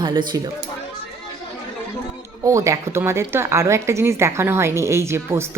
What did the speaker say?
ভালো ছিল। ও দেখো, তোমাদের তো আরও একটা জিনিস দেখানো হয়নি, এই যে পোস্ত।